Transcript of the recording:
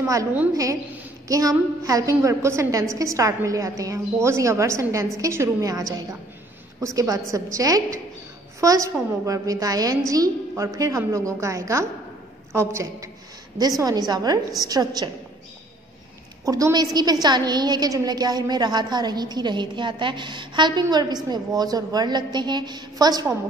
मालूम है कि हम हेल्पिंग वर्ब को सेंटेंस के स्टार्ट में ले आते हैं, वॉज या वर सेंटेंस के शुरू में आ जाएगा। उसके बाद subject, first form of verb with ING और फिर हम लोगों का आएगा object. This one is our structure. Urdu में इसकी पहचान यही है कि जुमले के आखिर में रहा था, रही थी, रहे थे आता है। हेल्पिंग वर्ब इसमें वॉज और वर लगते हैं। First form.